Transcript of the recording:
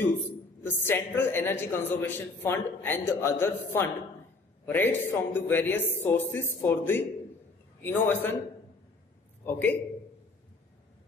Use the Central Energy Conservation Fund and the other fund raised from the various sources for the innovation. Okay.